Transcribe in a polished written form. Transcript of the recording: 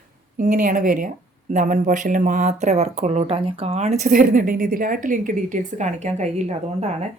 ഇങ്ങനെയാണ് വരിക. ദമൻ പോർഷനിൽ മാത്രമേ വർക്കുള്ളൂ കേട്ടോ. ഞാൻ കാണിച്ചു തരുന്നുണ്ട്. ഇനി ഇതിലായിട്ടുള്ള എനിക്ക് ഡീറ്റെയിൽസ് കാണിക്കാൻ കഴിയില്ല, അതുകൊണ്ടാണ്.